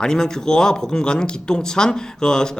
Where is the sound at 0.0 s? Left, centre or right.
Centre.